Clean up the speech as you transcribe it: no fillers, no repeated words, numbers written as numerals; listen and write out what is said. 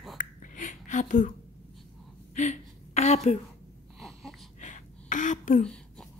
Abu. Abu. Abu.